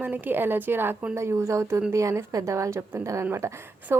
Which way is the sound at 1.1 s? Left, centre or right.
Right.